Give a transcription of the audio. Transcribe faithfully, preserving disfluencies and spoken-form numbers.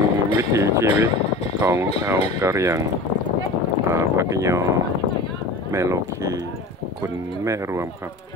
วิถีชีวิตของชาวกะเหรี่ยง ปากยอ แม่โลคีคุณแม่รวมครับ